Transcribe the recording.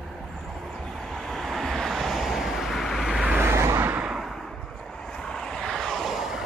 (no speech)